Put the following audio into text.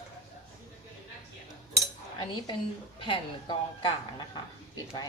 อันนี้เป็นแผ่นกรองกากนะคะ ปิดไว้